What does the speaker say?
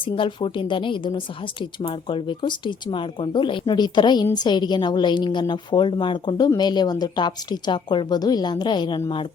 Single ಫೂಟಿಂದಾನೇ ಇದನ್ನು ಸಹ stitch ಮಾಡ್ಕೊಳ್ಬೇಕು. ಸ್ಟಿಚ್ ಮಾಡಿಕೊಂಡು ನೋಡಿ, ಈ ಥರ ಇನ್ ಸೈಡ್ಗೆ ನಾವು ಲೈನಿಂಗನ್ನು ಫೋಲ್ಡ್ ಮಾಡಿಕೊಂಡು ಮೇಲೆ ಒಂದು ಟಾಪ್ ಸ್ಟಿಚ್ ಹಾಕ್ಕೊಳ್ಬೋದು, ಇಲ್ಲಾಂದರೆ ಐರನ್.